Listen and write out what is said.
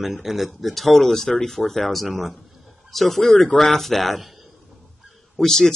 And the total is $34,000 a month. So if we were to graph that, we see it.